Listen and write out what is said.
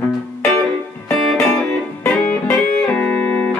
(no speech)